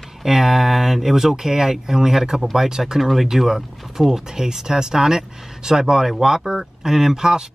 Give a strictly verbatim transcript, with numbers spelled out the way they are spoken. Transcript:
And it was okay. I, I only had a couple bites. I couldn't really do a full taste test on it. So I bought a Whopper and an Impossible.